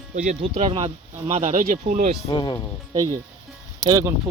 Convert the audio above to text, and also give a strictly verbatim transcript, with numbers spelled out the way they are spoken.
ওই যে ধুতরার মাদার, ওই যে ফুলও এসছে, হুম হুম হুম। এই যে এই দেখুন ফুল।